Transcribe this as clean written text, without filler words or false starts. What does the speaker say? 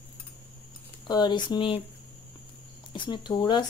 और इसमें थोड़ा